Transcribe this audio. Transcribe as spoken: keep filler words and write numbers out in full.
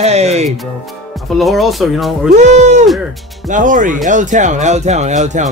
Hey. Bro. I'm from Lahore also, you know. Woo! Lahori, L Town, L Town, L Town.